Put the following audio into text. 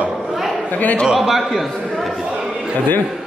Tá querendo te roubar aqui, ó. É dele?